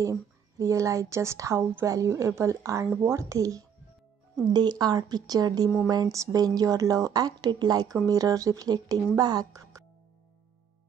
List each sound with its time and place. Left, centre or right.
0.0 s a woman's voice: right
4.5 s a woman's voice: right
8.1 s a woman's voice: right